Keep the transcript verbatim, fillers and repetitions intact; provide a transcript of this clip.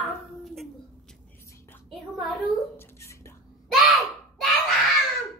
이거 마루. 네!